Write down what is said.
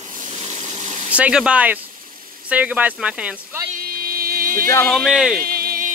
Say goodbyes. Say your goodbyes to my fans. Bye. Peace out, homie.